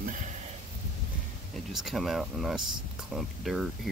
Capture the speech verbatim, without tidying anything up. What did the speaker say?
It just come out in a nice clump of dirt here.